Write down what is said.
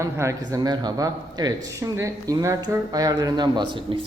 Herkese merhaba. Evet, şimdi invertör ayarlarından bahsetmek.